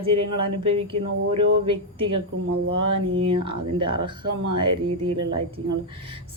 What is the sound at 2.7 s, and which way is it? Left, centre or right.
Speech, right.